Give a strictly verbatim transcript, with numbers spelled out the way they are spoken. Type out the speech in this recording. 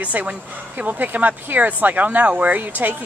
Say when people pick them up here, it's like, oh no, where are you taking?